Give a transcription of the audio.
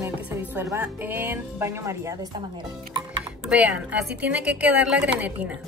Que se disuelva en baño María de esta manera. Vean, así tiene que quedar la grenetina.